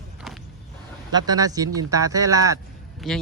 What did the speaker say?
รัตนศิลป์อินตาเทราชยัง